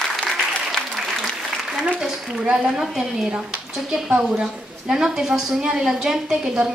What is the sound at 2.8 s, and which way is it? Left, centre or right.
A woman's voice, centre.